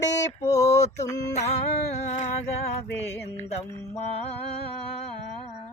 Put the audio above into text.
పోతున్నాగా వేందమ్మా.